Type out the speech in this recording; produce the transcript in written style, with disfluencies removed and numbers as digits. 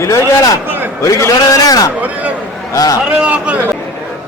കിലോയ്ക്കാണോ? ഒരു കിലോയുടെ വിലയാണോ? ആ.